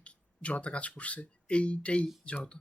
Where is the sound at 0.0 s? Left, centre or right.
Left.